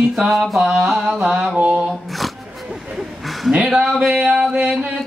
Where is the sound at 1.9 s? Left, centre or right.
Centre.